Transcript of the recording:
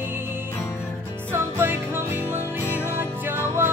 Sampai kami melihat.